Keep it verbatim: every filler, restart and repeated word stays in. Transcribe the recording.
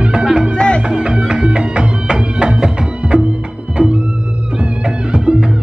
Sis.